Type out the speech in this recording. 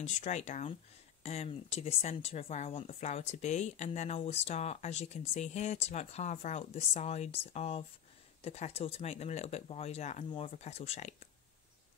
Straight down to the centre of where I want the flower to be, and then I will start, as you can see here, to like carve out the sides of the petal to make them a little bit wider and more of a petal shape.